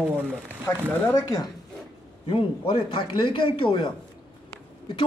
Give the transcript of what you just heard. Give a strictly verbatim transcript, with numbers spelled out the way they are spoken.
Taklalar ekan. Yo'q, qarang, takla ekan ikkovi ham.